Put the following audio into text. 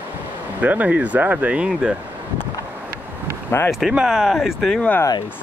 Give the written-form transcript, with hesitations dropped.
Dando risada ainda. Mas tem mais, tem mais.